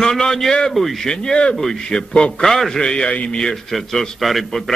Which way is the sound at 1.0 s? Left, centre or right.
Centre.